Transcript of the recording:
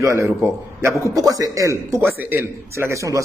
À l'aéroport. Il y a beaucoup. Pourquoi c'est elle? Pourquoi c'est elle? C'est la question qu'on doit